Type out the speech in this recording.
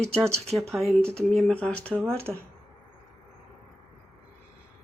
Bir cacık yapayım dedim. Yemek artığı var da.